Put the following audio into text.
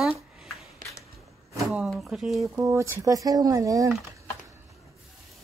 그리고 제가 사용하는